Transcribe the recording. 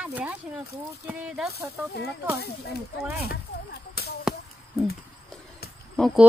Để thì mà cú chỉ đi đó khởi tôi cũng nó tôi thì em một tôi này. Cú.